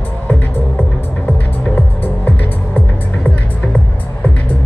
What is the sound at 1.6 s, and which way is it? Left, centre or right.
Music, left.